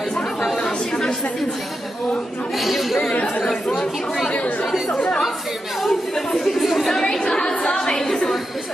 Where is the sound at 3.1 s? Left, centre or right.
Left.